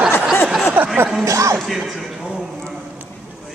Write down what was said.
I coach the kids at home.